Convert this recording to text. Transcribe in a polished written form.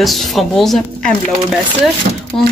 Dus frambozen en blauwe bessen. Want